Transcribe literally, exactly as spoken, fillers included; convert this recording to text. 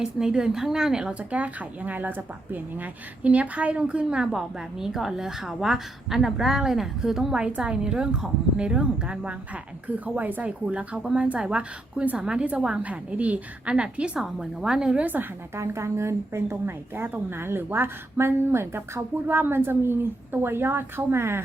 ในเดือนข้างหน้าเนี่ยเราจะแก้ไขยังไง เราจะปรับเปลี่ยนยังไง ทีนี้ไพ่ต้องขึ้นมาบอกแบบนี้ก่อนเลยค่ะว่า อันดับแรกเลยเนี่ยคือต้องไว้ใจในเรื่องของในเรื่องของการวางแผน คือเขาไว้ใจคุณแล้วเขาก็มั่นใจว่าคุณสามารถที่จะวางแผนได้ดี อันดับที่ สอง เหมือนกับว่าในเรื่องสถานการณ์การเงินเป็นตรงไหนแก้ตรงนั้น หรือว่ามันเหมือนกับเขาพูดว่ามันจะมีตัวยอดเข้ามา